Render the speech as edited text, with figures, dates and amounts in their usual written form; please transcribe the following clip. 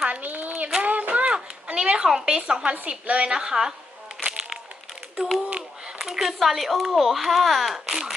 นี่แรงมาก อันนี้เป็นของปี 2010 เลยนะคะ ดู มันคือซาริโอ5